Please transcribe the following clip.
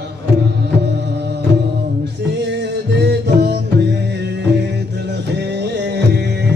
سيدي ضميت الخير.